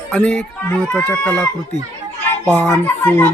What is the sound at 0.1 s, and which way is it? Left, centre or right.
Speech, centre.